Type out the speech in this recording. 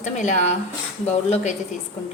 మొత్తం ఇలా బౌల్లోకి అయితే తీసుకుంటున్నాను.